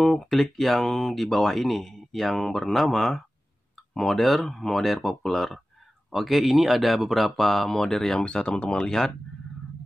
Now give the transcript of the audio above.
Klik yang di bawah ini yang bernama Model Populer. Oke, ini ada beberapa model yang bisa teman-teman lihat.